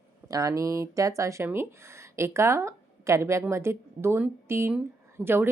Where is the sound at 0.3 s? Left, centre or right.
Right.